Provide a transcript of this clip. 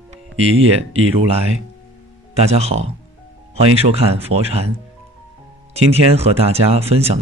一叶一如来。大家好，欢迎收看佛禅。今天和大家分享的。